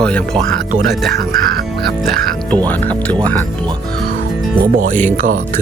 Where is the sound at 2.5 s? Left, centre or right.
Centre.